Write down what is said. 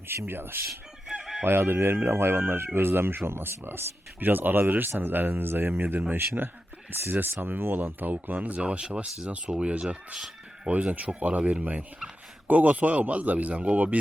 Kim gelir? Bayağıdır vermirəm, hayvanlar özlenmiş olması lazım. Biraz ara verirseniz elinizde yem yedirme işine, size samimi olan tavuklarınız yavaş yavaş sizden soğuyacaktır. O yüzden çok ara vermeyin. Gogo soğumaz da bizden. Gogo.